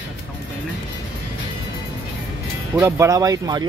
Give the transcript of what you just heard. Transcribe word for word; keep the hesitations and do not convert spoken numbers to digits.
करता हूँ पहले। पूरा बड़ा बाइट मारियो।